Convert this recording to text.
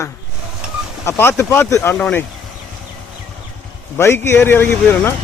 பார்த்து பார்த்து ஆண்டவனே, பைக்கு ஏறி இறங்கி போயிடணும்.